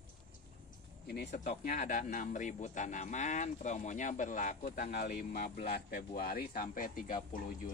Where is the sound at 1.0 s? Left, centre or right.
Left.